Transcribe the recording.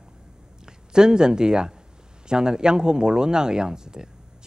真正的呀，像那个央诃摩罗那个样子的。